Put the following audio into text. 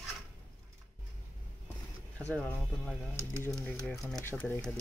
খাঁচার ভালো মতন লাগা, দুজন রেখে এখন একসাথে রেখে।